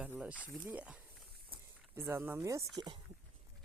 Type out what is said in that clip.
İşi biliyor. Biz anlamıyoruz ki.